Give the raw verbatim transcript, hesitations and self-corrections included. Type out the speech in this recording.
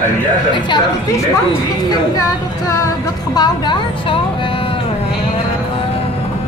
Weet jij wat het is, Bart? Dat, uh, dat, uh, dat gebouw daar, zo? Uh...